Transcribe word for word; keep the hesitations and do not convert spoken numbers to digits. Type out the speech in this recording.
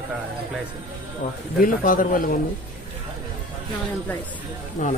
Employees. వీళ్ళు father వాళ్ళు mummy? Non employees. Non.